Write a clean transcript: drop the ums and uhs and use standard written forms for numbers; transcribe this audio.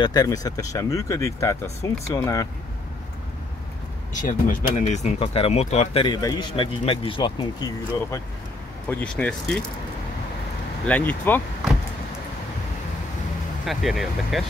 Természetesen működik, tehát az funkcionál, és érdemes belenéznünk akár a motor terébe is, meg így megvizslatnunk kívülről, hogy hogy is néz ki. Lenyitva. Hát ilyen érdekes.